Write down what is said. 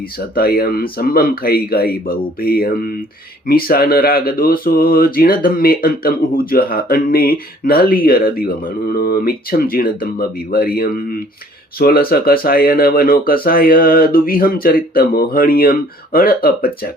સતયમ સમ્મમ ખઈ ગઈ બહુભેયમ મિસાન રાગ દોષો જીણ ધમ્મે અંતમ ઉહુજહા અન્ને નાલિયર દિવમણુણો મિચ્છમ જીણ ધમ્મ વિવર્યમ. સોલસ કસાય નવનો કસાય દુવિહમ ચરિત મોહણીયમ અણ અપચા.